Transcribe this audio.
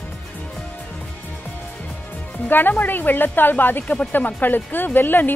கனமழை வெள்ளத்தால் பாதிக்கப்பட்ட மக்களுக்கு வெள்ள